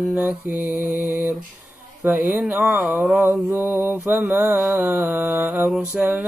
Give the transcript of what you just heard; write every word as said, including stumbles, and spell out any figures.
نكير. فإن أعرضوا فما أرسلنا.